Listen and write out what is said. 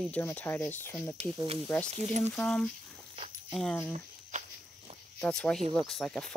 Dermatitis from the people we rescued him from, and that's why he looks like a